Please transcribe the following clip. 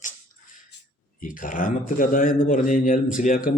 ഈ കറാമത്ത് കഥ എന്ന് പറഞ്ഞു കഴിഞ്ഞാൽ മുസ്ലിയാക്കന്മാർ.